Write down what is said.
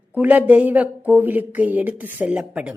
குல தெய்வ கோவிலுக்கு எடுத்து செல்லப்படும்.